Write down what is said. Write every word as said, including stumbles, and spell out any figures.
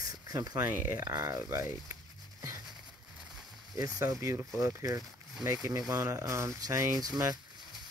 Complain at all. Like, it's so beautiful up here, making me wanna um change my